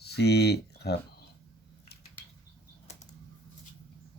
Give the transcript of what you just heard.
4ครับ